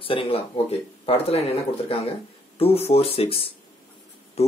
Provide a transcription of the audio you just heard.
சரிங்களா? ஓகே, இப்போ அடுத்த லைன் என்ன கொடுத்துருக்காங்க? 2 4 6 2.